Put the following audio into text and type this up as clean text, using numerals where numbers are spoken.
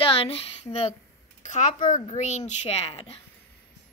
Done the copper green shad.